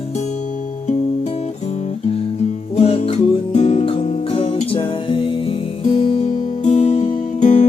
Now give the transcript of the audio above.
ว่าคุณคงเข้าใจ